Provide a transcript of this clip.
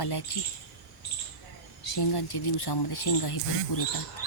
पाल्याची शेंगांच्या दिवसामध्ये शेंगाही भरपूर येतात.